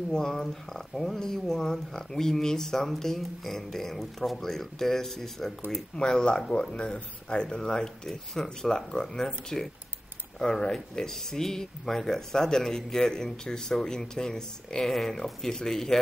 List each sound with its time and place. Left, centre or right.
0.1 s speech: centre
5.9 s speech: left